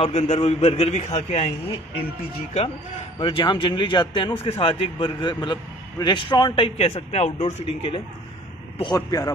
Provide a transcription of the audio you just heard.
और गंधर्व भी बर्गर भी खा के आए हैं MPG का, मतलब जहाँ हम जनरली जाते हैं ना उसके साथ एक बर्गर, मतलब रेस्टोरेंट टाइप कह सकते हैं आउटडोर सीटिंग के लिए, बहुत प्यारा।